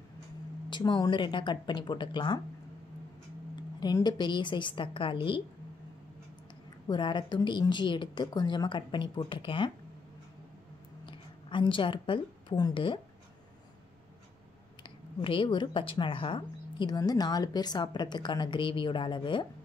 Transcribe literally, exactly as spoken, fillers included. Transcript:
சும்மா ஒன்று ரெண்டாக கட் பண்ணி போட்டுக்கலாம். ரெண்டு பெரிய சைஸ் தக்காளி, ஒரு அரை துண்டு இஞ்சி எடுத்து கொஞ்சமாக கட் பண்ணி போட்டிருக்கேன். அஞ்சாறு பல் பூண்டு, ஒரே ஒரு பச்சை மிளகா. இது வந்து நாலு பேர் சாப்பிட்றதுக்கான கிரேவியோட அளவு.